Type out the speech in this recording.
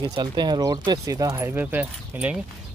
चलते हैं रोड पे, सीधा हाईवे पे मिलेंगे।